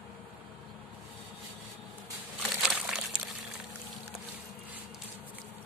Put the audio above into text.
(no speech)